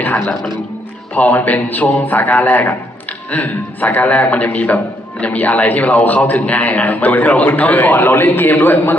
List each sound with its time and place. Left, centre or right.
0.0 s a man's voice: left